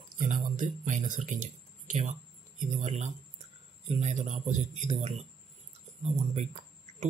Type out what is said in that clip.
ஏன்னா வந்து மைனஸ் இருக்கீங்க. ஓகேவா? இது வரலாம், இல்லைன்னா இதோட ஆப்போசிட் இது வரலாம். 1 by 2.